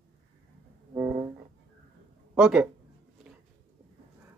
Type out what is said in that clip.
Okay.